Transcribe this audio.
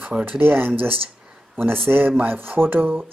For today I am just gonna save my photo.